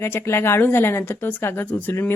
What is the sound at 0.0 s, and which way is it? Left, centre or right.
Speech, left.